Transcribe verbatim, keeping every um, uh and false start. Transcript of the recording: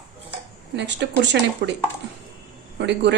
Next ಕುರ್ಶಣಿ ಪುಡಿ ನೋಡಿ. ಗುರೆ.